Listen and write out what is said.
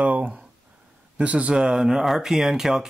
So this is an RPN